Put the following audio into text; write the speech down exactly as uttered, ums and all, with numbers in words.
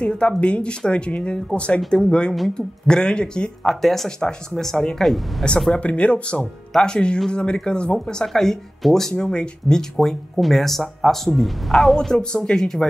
Ainda está bem distante, a gente ainda consegue ter um ganho muito grande aqui até essas taxas começarem a cair. Essa foi a primeira opção. Taxas de juros americanas vão começar a cair, possivelmente Bitcoin começa a subir. A outra opção que a gente vai